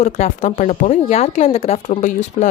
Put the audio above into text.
ஒரு கிராஃப்ட் தான் பண்ண போகிறோம். யாருக்கெல்லாம் இந்த கிராஃப்ட் ரொம்ப யூஸ்ஃபுல்லாக